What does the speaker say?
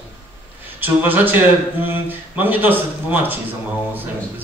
Czy uważacie, mam niedosyt, bo Marcin za mało.